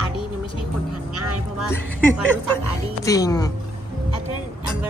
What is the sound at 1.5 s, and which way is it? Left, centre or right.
Speech, centre.